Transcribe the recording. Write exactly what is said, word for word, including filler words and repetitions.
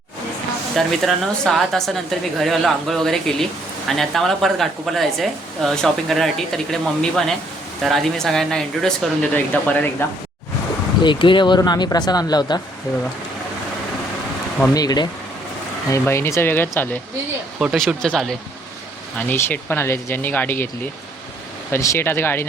तर मित्रांनो, सहा तासानंतर मी घरी आलो, आंघोळ वगैरे केली आणि आता मला परत घाटकोपरला जायचं आहे शॉपिंग करण्यासाठी. तर इकडे मम्मी पण आहे. तर आधी मी सगळ्यांना इंट्रोड्यूस करून देतो एकदा परत एकदा. एकविरेवरून आम्ही प्रसाद आणला होता. हे बघा, मम्मी इकडे आणि बहिणीचं वेगळंच चालू आहे, फोटोशूटचं चालू आहे. आणि शेट पण आले, ज्यांनी गाडी घेतली, पण शेट आज गाडी.